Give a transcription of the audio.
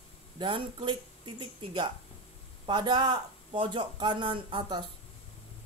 Dan klik titik 3 pada pojok kanan atas.